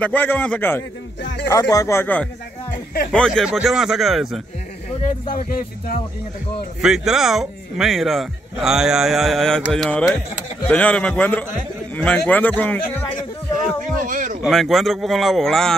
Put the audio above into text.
¿Cuál que van a sacar? ¿A cuál? ¿Por qué? ¿Por qué van a sacar ese? Porque tú sabes que es filtrado aquí en este coro. Filtrado, mira. Ay, ay, ay, ay, ay, señores. Señores, me encuentro con la volanta.